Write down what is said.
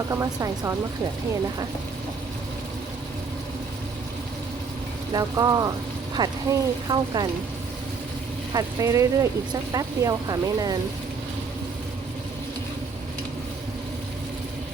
ก็มาใส่ซอสมะเขือเทศนะคะ แล้วก็ผัดให้เข้ากัน ผัดไปเรื่อยๆ อีกสักแป๊บเดียวค่ะไม่นาน